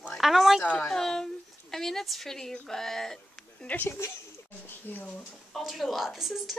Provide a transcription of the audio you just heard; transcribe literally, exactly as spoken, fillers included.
I don't like the, um, I mean, it's pretty, but they're too Cute. Altered a lot. This is